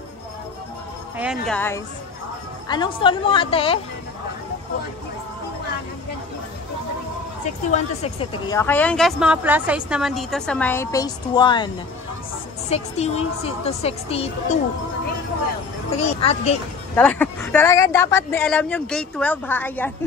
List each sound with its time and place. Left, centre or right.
1.1 s speech: centre
7.7 s a woman's voice: centre
16.0 s speech: centre
16.9 s speech: centre